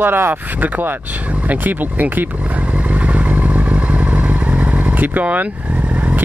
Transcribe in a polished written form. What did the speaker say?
Let off the clutch and keep going.